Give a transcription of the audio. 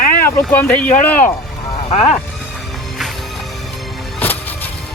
હા, આપણું કામ થઈ ગયું, હેડો. હા.